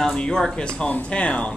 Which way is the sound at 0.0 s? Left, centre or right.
Centre.